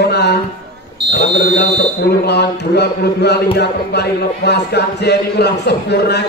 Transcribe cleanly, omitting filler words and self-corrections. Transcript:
Dalam kedudukan 10 melawan 22, Lia kembali lepaskan Jenny kurang sempurna.